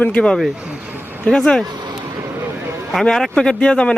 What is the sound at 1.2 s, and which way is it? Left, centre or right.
Speech, centre.